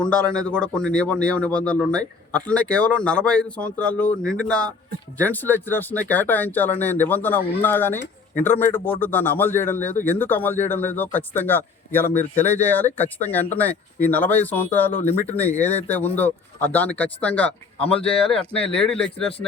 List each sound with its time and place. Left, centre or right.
0.0 s a man's voice: centre